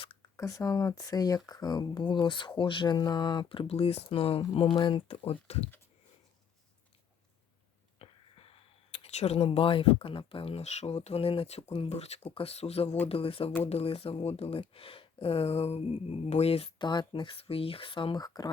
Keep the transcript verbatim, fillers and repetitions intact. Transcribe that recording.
Сказала, це як було схоже на приблизно момент от Чорнобаївка, напевно, що от вони на цю Кінбурнську косу заводили, заводили, заводили е, боєздатних своїх самих кращих.